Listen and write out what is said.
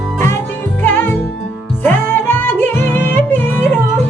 아득한 사랑의 미로.